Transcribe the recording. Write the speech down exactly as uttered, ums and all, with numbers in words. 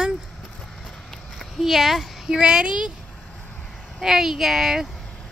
Yeah, you ready? There you go.